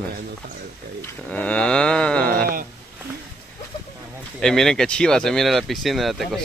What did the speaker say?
Ah. Ey, miren qué chiva se mira la piscina de Atecozol.